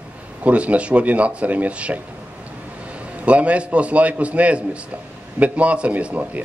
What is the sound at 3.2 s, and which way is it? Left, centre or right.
A man's voice, right.